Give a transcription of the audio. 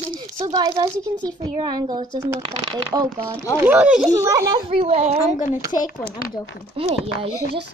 So guys, as you can see for your angle, it doesn't look that big. Oh god. Oh, no, they just went everywhere. I'm gonna take one. I'm joking. Yeah, you could just